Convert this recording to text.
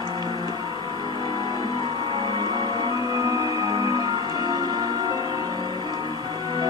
(no speech)